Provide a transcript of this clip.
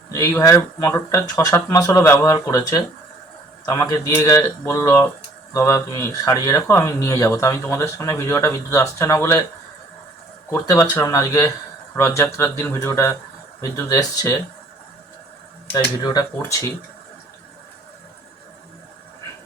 এই ভাইয়ের মোটরটা 6-7 মাস হলো ব্যবহার করেছে। তো আমাকে দিয়ে বললো, দাদা তুমি সারিয়ে রাখো, আমি নিয়ে যাবো। তো আমি তোমাদের সামনে ভিডিওটা বিদ্যুৎ আসছে না বলে করতে পারছিলাম না। আজকে রথযাত্রার দিন ভিডিওটা বিদ্যুৎ এসছে, তাই ভিডিওটা করছি।